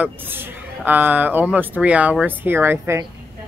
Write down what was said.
Almost 3 hours here, I think.